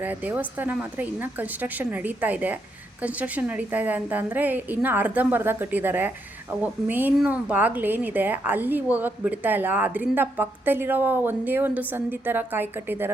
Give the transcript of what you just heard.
ದೇವಸ್ಥಾನ ಮಾತ್ರ ಇನ್ನೂ ಕನ್ಸ್ಟ್ರಕ್ಷನ್ ನಡೀತಾ ಇದೆ. ಕನ್ಸ್ಟ್ರಕ್ಷನ್ ನಡೀತಾ ಇದೆ ಅಂತ ಅಂದರೆ ಇನ್ನೂ ಅರ್ಧಂಬರ್ಧ ಕಟ್ಟಿದ್ದಾರೆ. ಮೇನ್ ಬಾಗಿಲೇನಿದೆ ಅಲ್ಲಿ ಹೋಗೋಕೆ ಬಿಡ್ತಾ ಇಲ್ಲ. ಅದರಿಂದ ಪಕ್ಕದಲ್ಲಿರೋ ಒಂದೇ ಒಂದು ಸಂಧಿ ಥರ ಕಾಯಿ ಕಟ್ಟಿದ್ದಾರೆ.